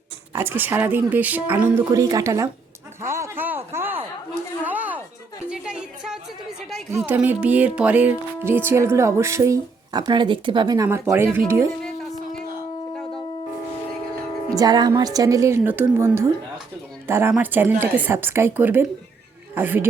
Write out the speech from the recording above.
আজকে সারাদিন বেশ আনন্দ করেই কাটালাম। খাও খাও খাও খাও, যেটা ইচ্ছা হচ্ছে তুমি সেটাই খাও। রিতমের বিয়ের পরের রিচুয়ালগুলো অবশ্যই আপনারা দেখতে পাবেন আমার পরের ভিডিওয়। যারা আমার চ্যানেলের নতুন বন্ধু তারা আমার চ্যানেলটাকে সাবস্ক্রাইব করবেন আর ভিডিও।